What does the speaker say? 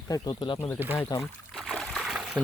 থাকতো তাহলে আপনাদেরকে দেখাইতাম।